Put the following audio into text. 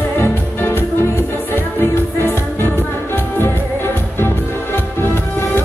Entre comillas, era princesa en turbante.